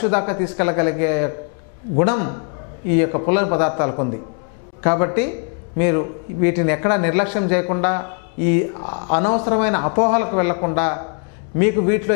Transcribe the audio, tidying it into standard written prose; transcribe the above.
దాకా తీసుకెళ్ళగలిగే గుణం ఈ యొక్క పుల్లని పదార్థాలకు ఉంది. కాబట్టి మీరు వీటిని ఎక్కడా నిర్లక్ష్యం చేయకుండా, ఈ అనవసరమైన అపోహలకు వెళ్లకుండా, మీకు వీటిలో.